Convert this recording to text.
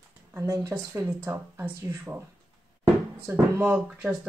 And then just fill it up as usual. So the mug just